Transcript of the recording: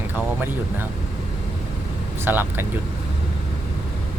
เขาก็ไม่ได้หยุดนะครับ สลับกันหยุด